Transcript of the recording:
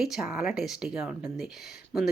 చాలా టేస్టీగా ఉంటుంది. ముందు.